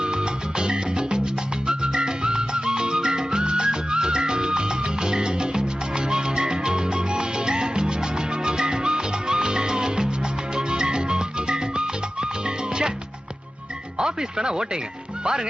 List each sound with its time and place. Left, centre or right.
0.0 s music: right
14.0 s speech: centre
15.2 s music: centre